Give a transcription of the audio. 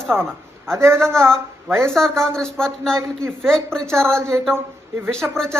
ఉన్నా. అదేవిధంగా వైఎస్ఆర్ కాంగ్రెస్ పార్టీ నాయకులకి ఫేక్ ప్రచారాలు చేయటం, ఈ విష ప్రచారం.